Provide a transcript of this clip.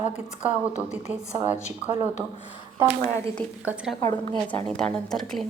गिचका होतो, तिथे सगळा चिखल होतो. त्यामुळे आधी ते कचरा काढून घ्यायचा आणि त्यानंतर क्लीन.